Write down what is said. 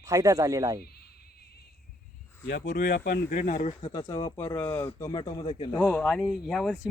फायदा झालेला आहे. यापूर्वी आपण ग्रीन हार्वेस्ट खताचा वापर टोमॅटोमध्ये केला. हो, आणि ह्या वर्षी.